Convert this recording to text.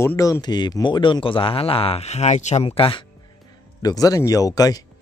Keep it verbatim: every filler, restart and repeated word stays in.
Bốn đơn thì mỗi đơn có giá là hai trăm k, được rất là nhiều cây.